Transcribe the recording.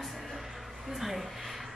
He was like,